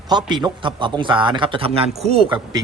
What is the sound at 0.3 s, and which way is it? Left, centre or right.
A man's voice, centre.